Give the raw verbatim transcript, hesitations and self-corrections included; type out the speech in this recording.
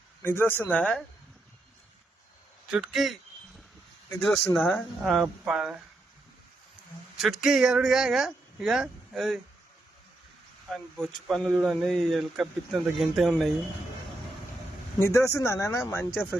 నిద్ర వస్తుందా చుట్కీ? నిద్ర వస్తుందా? ఆ, ప- చుట్కీ ఎరుడుగా ఇక ఇక ఏయ్. అని బొచ్చు పనులు చూడండి, ఎలుక పిత్తంత గింతే ఉన్నాయి. నిద్ర వస్తుందా నాన్న? మంచిగా.